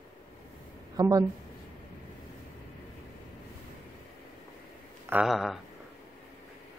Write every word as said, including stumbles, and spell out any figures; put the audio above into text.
한번 아.